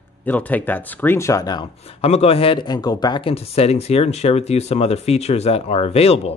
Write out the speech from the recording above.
It'll take that screenshot now. I'm gonna go ahead and go back into settings here and share with you some other features that are available.